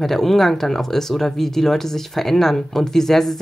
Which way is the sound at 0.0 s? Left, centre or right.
Centre.